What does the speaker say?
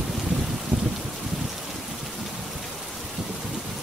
(no speech)